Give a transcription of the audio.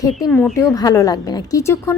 খেতে মোটেও ভালো লাগবে না। কিছুক্ষণ।